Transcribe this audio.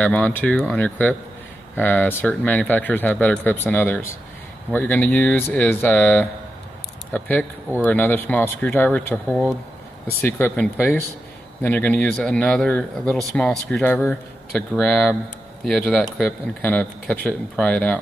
Grab onto on your clip. Certain manufacturers have better clips than others. What you're going to use is a pick or another small screwdriver to hold the C-clip in place. Then you're going to use a little small screwdriver to grab the edge of that clip and kind of catch it and pry it out.